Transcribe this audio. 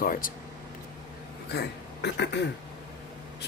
Cards. Okay.